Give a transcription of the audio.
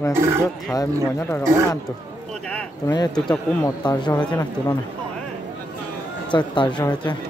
Này không rất thái mùa nhất là rõ ăn tụi. Tụi này tụi cho cũng một tà rồi thế này tụi nó này. Chơi tà rồi thế.